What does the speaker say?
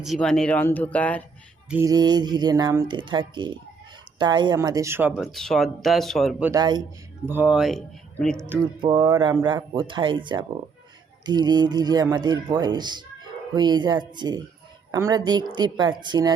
জীবনের অন্ধকার ধীরে ধীরে নামতে থাকে। তাই আমাদের সদা সর্বদাই ভয়, মৃত্যুর পর আমরা কোথায় যাব। ধীরে ধীরে আমাদের বয়স হয়ে যাচ্ছে, আমরা দেখতে পাচ্ছি না।